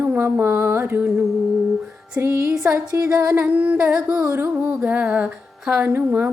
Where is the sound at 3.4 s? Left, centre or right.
Right.